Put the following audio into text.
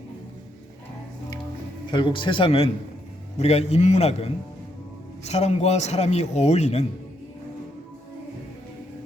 결국 세상은, 우리가 인문학은 사람과 사람이 어울리는.